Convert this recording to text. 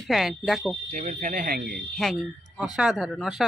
Fan দেখো, table ফ্যানে hanging. Hanging, অসাধারণ অসাধারণ।